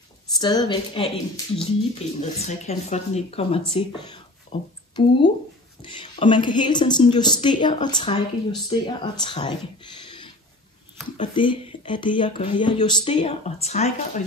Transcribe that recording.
Stadigvæk er en ligebenet trekant, for at den ikke kommer til at bue. Og man kan hele tiden sådan justere og trække, justere og trække. Og det er det, jeg gør. Jeg justerer og trækker og